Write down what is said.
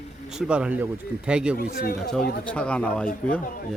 출발하려고 지금 대기하고 있습니다. 저기도 차가 나와 있고요. 예.